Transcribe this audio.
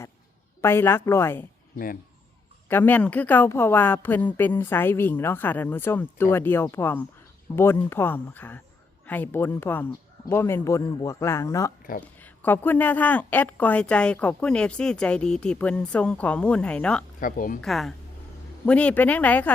8 ไปหลักร้อย แม่น ก็แม่นคือเก่าเพราะว่าเพิ่นเป็นสายวิ่งเนาะค่ะท่านผู้ชมตัวเดียวพร้อมบนพร้อมค่ะ ให้บนพร้อมบ่แม่นบนบวกล่างเนาะ ครับ ขอบคุณแนวทางแอดกอยใจ ขอบคุณ FC ใจดีที่เพิ่นส่งข้อมูลให้เนาะ ครับผม ค่ะมื้อนี้เป็นจังไดค่ะ